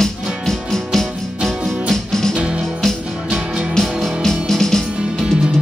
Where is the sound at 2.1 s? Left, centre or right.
Centre.